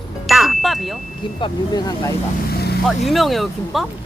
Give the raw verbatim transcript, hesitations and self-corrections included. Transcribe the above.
김밥이요? 김밥 유명한 거 아이가? 아, 유명해요, 김밥?